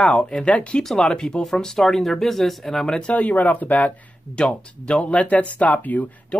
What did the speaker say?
And that keeps a lot of people from starting their business. And I'm going to tell you right off the bat, don't let that stop you. Don't.